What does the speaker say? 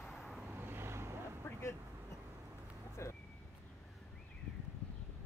Yeah, pretty good. That's it.